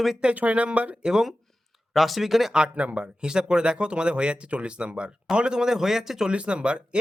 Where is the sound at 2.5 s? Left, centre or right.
Right; by 6.3 s centre.